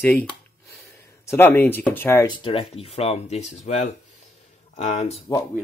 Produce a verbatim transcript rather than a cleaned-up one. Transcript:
C. So that means you can charge directly from this as well. And what we'll